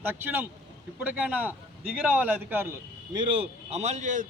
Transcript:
తక్షణం ఇప్పటికైనా దిగి రావాలి అధికారులు. మీరు అమలు.